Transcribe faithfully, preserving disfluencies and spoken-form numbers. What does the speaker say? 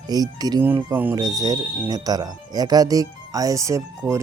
এই তৃণমূল কংগ্রেসের নেতারা। একাধিক আইএসএফ।